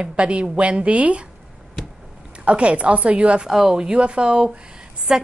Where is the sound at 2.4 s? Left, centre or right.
Right.